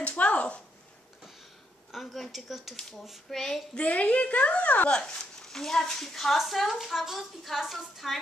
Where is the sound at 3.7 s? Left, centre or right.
Left.